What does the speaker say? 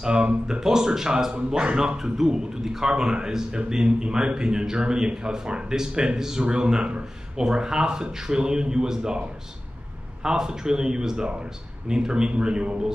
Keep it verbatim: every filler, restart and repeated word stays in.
Um, the poster childs for what not to do to decarbonize have been, in my opinion, Germany and California. They spent, this is a real number, over half a trillion U S dollars, half a trillion U S dollars in intermittent renewables.